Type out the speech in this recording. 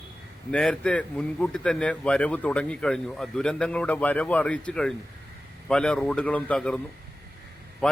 നേരത്തെ മുൻകൂട്ടി തന്നെ വരവ് തുടങ്ങിക്കഴിഞ്ഞു. ആ ദുരന്തങ്ങളുടെ വരവ് അറിയിച്ചു കഴിഞ്ഞു. പല റോഡുകളും തകർന്നു.